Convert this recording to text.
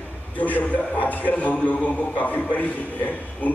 जो शब्द आजकल हम लोगों को काफी परिचित है, उन।